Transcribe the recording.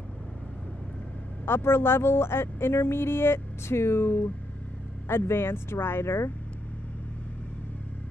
Upper level at intermediate to advanced rider.